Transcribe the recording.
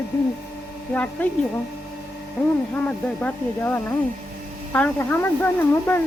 તૈયાર થઈ ગયો હું. હું ને હામદભાઈ ભાટીએ જવાના હું, કારણ કે હામદભાઈને મોબાઈલ.